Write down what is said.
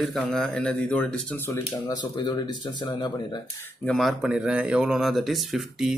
சொல்லியிருக்காங்க. என்னது? இதோட டிஸ்டன்ஸ் சொல்லியிருக்காங்க. ஸோ இப்போ இதோட டிஸ்டன்ஸ் நான் என்ன பண்ணிடுறேன்? இங்கே மார்க் பண்ணிடுறேன். எவ்வளோனா that is 50.